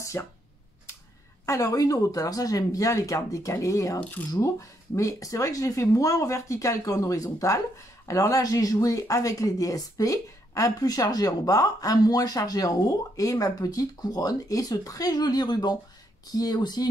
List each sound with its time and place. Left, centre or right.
0.2 s speech: left
1.4 s speech: left
4.0 s speech: left
4.4 s speech: left